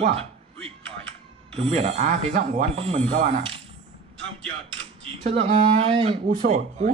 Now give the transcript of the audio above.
Wow. Tiếng Việt à? À, cái giọng của One Punch Man các bạn ạ. Chất lượng ai? U sổi.